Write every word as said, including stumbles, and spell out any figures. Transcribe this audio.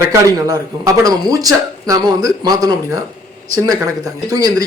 Recording நல்லா இருக்கும். அப்போ நம்ம மூச்சை நாம வந்து மாற்றணும் அப்படின்னா சின்ன கணக்கு தாங்க. தூங்கி எந்திரிக்க.